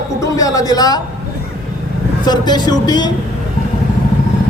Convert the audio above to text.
कुटुंबियाला दिला. सरते शेवटी.